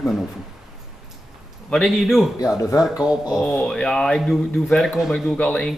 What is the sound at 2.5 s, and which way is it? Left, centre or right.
Speech, left.